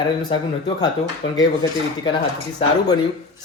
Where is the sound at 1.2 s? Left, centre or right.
Left.